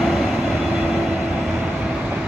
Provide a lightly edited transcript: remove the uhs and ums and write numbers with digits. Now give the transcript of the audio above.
(no speech)